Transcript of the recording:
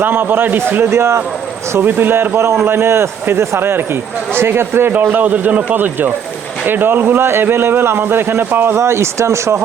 জামা পরায় ডিসপ্লে দেওয়া ছবি তুলে এরপরে অনলাইনে পেজে ছাড়ে আর কি, সেক্ষেত্রে ডলটা ওদের জন্য প্রযোজ্য। এই ডলগুলো অ্যাভেলেবেল আমাদের এখানে পাওয়া যায়, স্ট্যান্ড সহ।